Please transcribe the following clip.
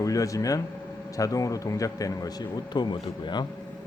올려지면 자동으로 동작되는 것이 auto 모드고요.